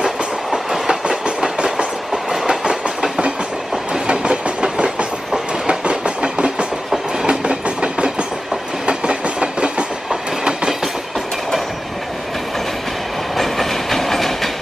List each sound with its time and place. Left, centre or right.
0.8 s train: right
4.1 s train: right
13.4 s train: centre